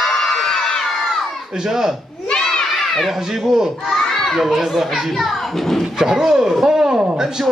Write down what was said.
اجا؟ لا. أروح أجيبه؟ يلا وين راح أجيبه؟ شحرور. امشي.